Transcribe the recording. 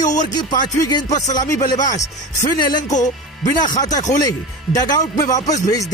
Over की पांचवी गेंद पर सलामी बल्लेबाज फिन एलन को बिना खाता खोले ही डगआउट में वापस भेज।